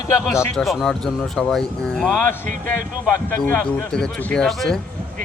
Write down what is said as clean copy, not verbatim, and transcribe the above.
যাত্রা শোনার জন্য সবাই দূর দূর থেকে ছুটে আসছে।